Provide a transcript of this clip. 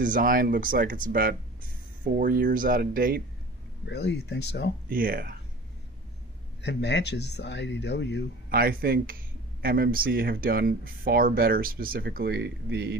Design looks like it's about 4 years out of date. Really? You think so? Yeah. It matches the IDW. I think MMC have done far better, specifically the